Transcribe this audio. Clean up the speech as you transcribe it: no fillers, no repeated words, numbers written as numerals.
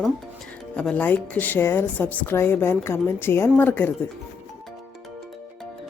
അപ്പോൾ like, share, subscribe and comment ചെയ്യാൻ മറക്കരുത്.